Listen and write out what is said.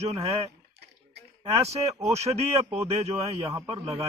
है, ऐसे औषधीय पौधे जो हैं यहाँ पर लगाए।